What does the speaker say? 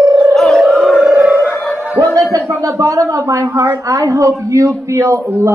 Well, listen, from the bottom of my heart, I hope you feel loved.